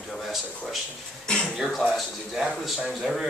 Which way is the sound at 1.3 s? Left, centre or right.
Centre.